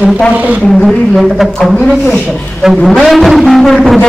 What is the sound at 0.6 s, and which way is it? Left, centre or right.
Speech, centre.